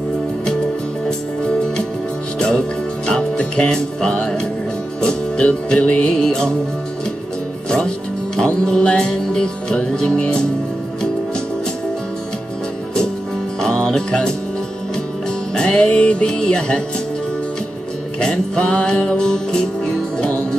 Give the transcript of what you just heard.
Stoke up the campfire and put the billy on. Frost on the land is closing in. Put on a coat and maybe a hat. The campfire will keep you warm.